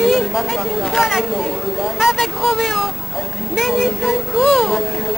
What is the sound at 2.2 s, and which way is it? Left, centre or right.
Speech, centre.